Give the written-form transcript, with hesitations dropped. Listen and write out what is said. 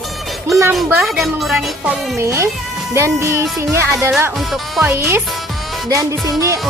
Menambah dan mengurangi volume, dan di sini adalah untuk voice, dan di sini.